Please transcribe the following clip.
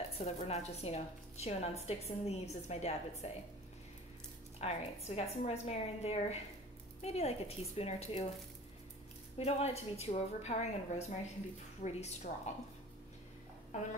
So that we're not just, you know, chewing on sticks and leaves, as my dad would say. All right, so we got some rosemary in there, maybe like a teaspoon or two. We don't want it to be too overpowering, and rosemary can be pretty strong. And then we're